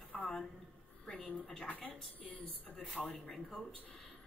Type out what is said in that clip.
On bringing a jacket is a good quality raincoat.